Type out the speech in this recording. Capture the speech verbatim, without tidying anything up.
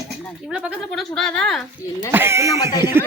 இவ்வளவு பக்கத்துல போனா சுடாதா? என்னங்க இப்படிலாம் பார்த்தா?